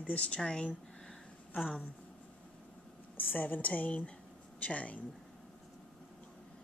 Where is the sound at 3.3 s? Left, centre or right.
Left.